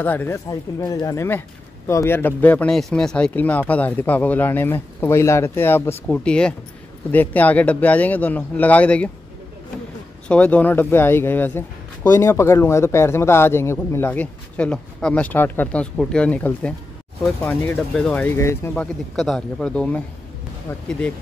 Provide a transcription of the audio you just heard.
आ रहे थे साइकिल में ले जाने में, तो अब यार डब्बे अपने इसमें साइकिल में आफत आ रही थी पापा को लाने में, तो वही ला रहे थे। अब स्कूटी है तो देखते हैं आगे डब्बे आ जाएंगे दोनों, लगा के देखियो। सो भाई दोनों डब्बे आ ही गए, वैसे कोई नहीं मैं पकड़ लूँगा तो पैर से, मतलब आ जाएंगे कुल मिला के। चलो अब मैं स्टार्ट करता हूँ स्कूटी और निकलते हैं। तो भाई पानी के डब्बे तो आ ही गए इसमें, बाकी दिक्कत आ रही है पर दो में, बाकी देखते।